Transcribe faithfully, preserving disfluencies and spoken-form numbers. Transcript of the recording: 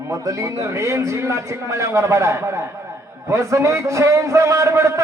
ಮೊದಲಿನ ರೇಂಜ್ ಇಲ್ಲ ಚಿಕ್ಕಮಳ್ಳಿ ಅನ್ಬೇಡ, ಭಜನಿ ಚೇಂಜ್ ಮಾಡ್ಬಿಡ್ತ.